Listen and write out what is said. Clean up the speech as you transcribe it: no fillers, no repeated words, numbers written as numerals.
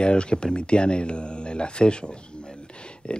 Los que permitían el acceso.